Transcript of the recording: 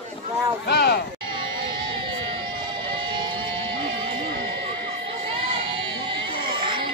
Foul.